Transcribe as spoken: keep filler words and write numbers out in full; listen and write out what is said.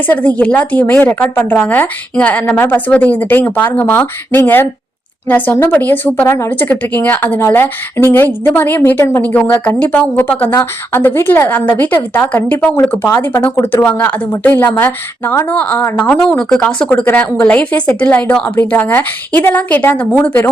பேசுறது எல்லாத்தையுமே ரெக்கார்ட் பண்றாங்க. இங்க நம்ம பசுபதி இருந்துட்டு, இங்க பாருங்கம்மா, நீங்க நான் சொன்னபடியே சூப்பராக நடிச்சுக்கிட்டு இருக்கீங்க. அதனால நீங்க இந்த மாதிரியே மெயின்டைன் பண்ணிக்கோங்க. கண்டிப்பா உங்க பக்கம் தான். அந்த வீட்டில் அந்த வீட்டை வித்தா கண்டிப்பா உங்களுக்கு பாதி பணம் கொடுத்துருவாங்க. அது மட்டும் இல்லாம நானும் நானும் உனக்கு காசு கொடுக்குறேன், உங்க லைஃபே செட்டில் ஆயிடும் அப்படின்றாங்க. இதெல்லாம் கேட்ட அந்த மூணு பேரும்.